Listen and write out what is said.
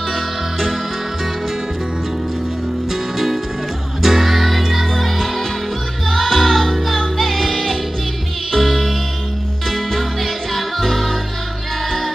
Mãe, você cuidou tão bem de mim. Não vejo amor tão grande.